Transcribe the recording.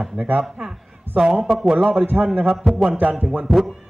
นะครับ ค่ะ 2ประกวดรอบออดิชั่นนะครับ ทุกวันจันทร์ถึงวันพุธ